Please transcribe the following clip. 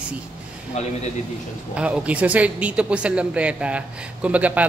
Mga limited editions po. Ah, okay. So sir, dito po sa Lambretta, kumbaga parang